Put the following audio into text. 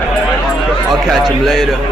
I'll catch him later.